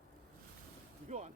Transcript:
이거 안.